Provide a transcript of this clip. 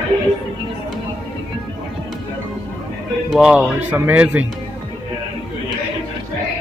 Wow, it's amazing.